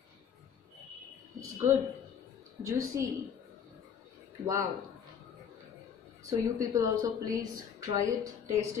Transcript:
It's good, juicy. Wow. So you people also please try it, taste.